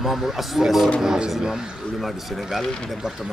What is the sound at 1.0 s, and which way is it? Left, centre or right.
Speech, centre.